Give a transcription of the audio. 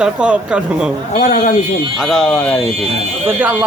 কেন? আবার আগামী শোন। আগামী দিন। যদি আল্লাহ।